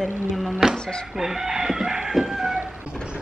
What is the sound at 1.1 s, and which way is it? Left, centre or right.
Chicken, centre.